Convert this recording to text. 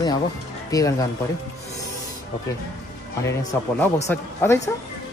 अब पे गर्न जानु पऱ्यो। ओके, 100 सपोल ल भइसक्यो, अझै छ।